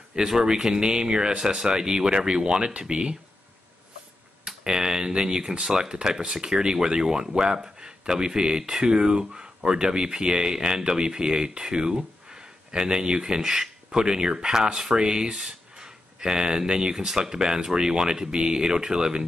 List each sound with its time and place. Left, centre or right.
0.4 s speech: right
4.5 s speech: right